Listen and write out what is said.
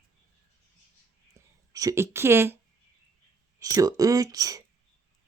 Şu 2, şu 3.